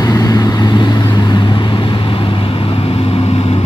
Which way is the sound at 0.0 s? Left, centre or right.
Left.